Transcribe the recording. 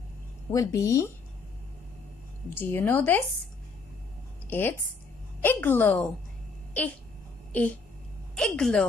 Will be, do you know this? It's igloo. I, igloo.